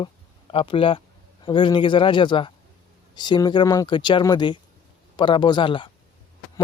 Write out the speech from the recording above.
आपल्या घरनिकीचा राजाचा सेमी क्रमांक 4मध्ये पराभव झाला.